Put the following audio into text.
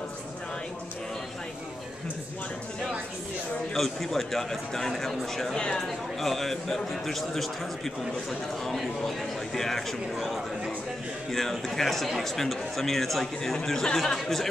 Dying to get, like one or two names you do. Oh, people I dying to have on the show? Yeah. Oh, there's tons of people in both like the comedy world and like the action world and the cast of the Expendables. I mean, it's like there's.